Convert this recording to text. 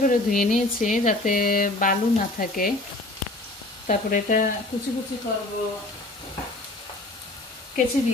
করে ধুয়ে নিয়েছি যাতে বালু না থাকে। তারপরে এটা কুচি কুচি করব কেচি।